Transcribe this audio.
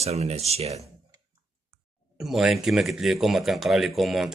من هادشي هذا. المهم كما قلت لكم، كنقرا les commentaires.